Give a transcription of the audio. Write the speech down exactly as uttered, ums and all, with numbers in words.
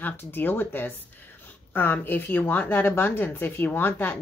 Have to deal with this. Um, if you want that abundance, if you want that